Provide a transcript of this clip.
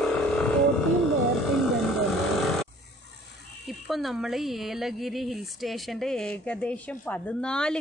14 hair pin ബെൻഡുണ്ട്. ഇപ്പോൾ നമ്മൾ ഏലഗിരി hill സ്റ്റേഷന്റെ ഏകദേശം 14